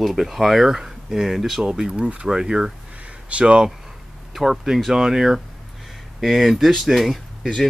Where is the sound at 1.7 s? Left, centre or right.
Centre.